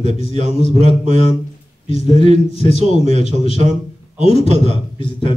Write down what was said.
Bizi yalnız bırakmayan, bizlerin sesi olmaya çalışan, Avrupa'da bizi temsil